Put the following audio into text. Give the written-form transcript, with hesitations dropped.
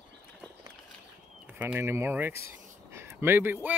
Find any more eggs? Maybe.